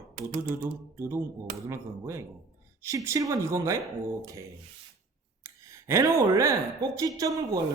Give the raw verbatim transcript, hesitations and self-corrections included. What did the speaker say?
두두두둥 두둥. 어, 어디만 가는 거야 이거? 십칠 번 이건가요? 오케이. 얘는 원래 꼭지점을 구하려면.